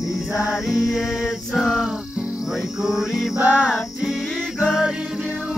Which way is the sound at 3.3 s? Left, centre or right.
Right.